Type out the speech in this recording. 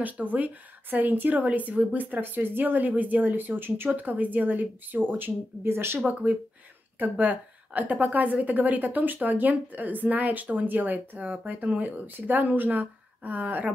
Что вы сориентировались, вы быстро все сделали, вы сделали все очень четко, вы сделали все очень без ошибок, вы как бы это показывает, это говорит о том, что агент знает, что он делает, поэтому всегда нужно.